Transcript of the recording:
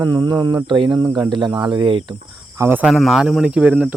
നിന്ന് ട്രെയിനൊന്നും കണ്ടില്ല 4:30 ആയിട്ടും. അവസാനം 4 മണിക്ക് വരുന്ന.